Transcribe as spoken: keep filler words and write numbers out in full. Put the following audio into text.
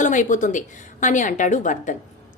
అయిపోతుంది అని అంటాడు వర్ధన్.